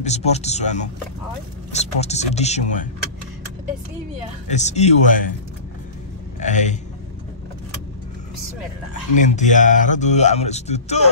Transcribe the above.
Sports waano. Sports edition waay. SE miya? SE waay ay. Bismillah. Nin diyaaradooda camal istuto.